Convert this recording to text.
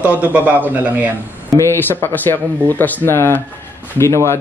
Todo baba ko na lang yan. May isa pa kasi akong butas na ginawa.